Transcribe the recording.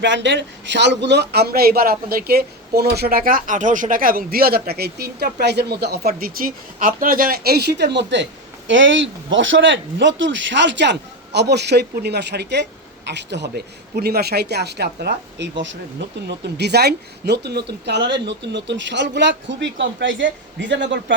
ব্র্যান্ডের শালগুলো আমরা এবার আপনাদেরকে 1500 টাকা, 1800 টাকা এবং 2000 টাকা, এই তিনটা প্রাইসের মধ্যে অফার দিচ্ছি। আপনারা যারা এই শীতের মধ্যে এই বছরের নতুন শাল চান, অবশ্যই পূর্ণিমা শাড়িতে আসতে হবে। পূর্ণিমা শাড়িতে আসলে আপনারা এই বছরের নতুন নতুন ডিজাইন, নতুন নতুন কালারের নতুন নতুন শালগুলা খুবই কম প্রাইসে, রিজনেবল।